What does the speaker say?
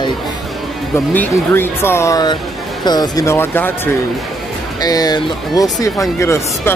the meet and greets are, because, you know, I got to. And we'll see if I can get a special.